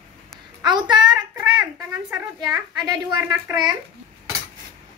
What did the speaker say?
Outer krem, tangan serut ya, ada di warna krem.